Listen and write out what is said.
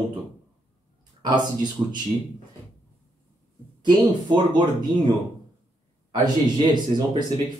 A se discutir. Quem for gordinho, a GG, vocês vão perceber que